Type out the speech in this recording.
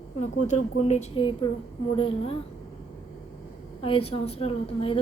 నా కూతురు గుండు ఇచ్చి ఇప్పుడు 3 ఏళ్ళ 5 సంవత్సరాలు అవుతుంది. 5.